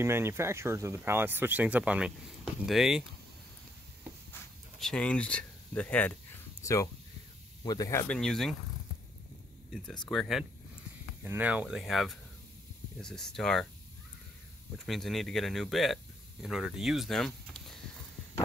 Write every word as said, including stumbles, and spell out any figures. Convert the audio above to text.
The manufacturers of the pallets switched things up on me. They changed the head. So what they have been using is a square head, and now what they have is a star, which means I need to get a new bit in order to use them.